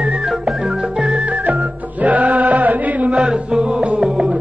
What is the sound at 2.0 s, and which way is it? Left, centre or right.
Chant, right.